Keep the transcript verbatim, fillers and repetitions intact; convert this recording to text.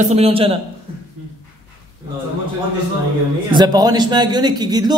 עשרה מיליון שנה. לא, זה פחות נשמע הגיוני. זה פחות נשמע הגיוני, כי גידלו.